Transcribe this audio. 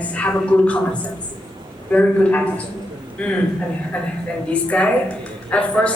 Have a good common sense, very good attitude. And this guy, at first.